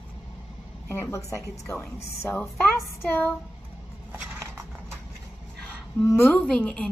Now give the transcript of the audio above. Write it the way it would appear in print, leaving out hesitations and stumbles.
And it looks like it's going so fast still. Moving.